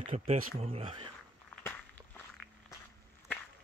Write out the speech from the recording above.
Neka pesma u glavi.